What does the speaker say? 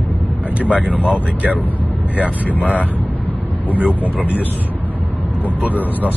Aqui Magno Malta, e quero reafirmar o meu compromisso com todas as nossas